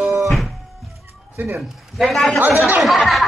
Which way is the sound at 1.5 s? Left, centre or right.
Centre.